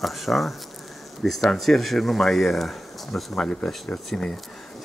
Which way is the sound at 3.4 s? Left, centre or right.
Centre.